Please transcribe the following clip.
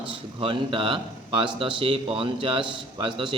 ঘন্টা 5 দশে 50, 5 দশে।